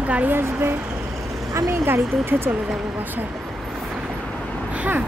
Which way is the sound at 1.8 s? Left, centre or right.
Right.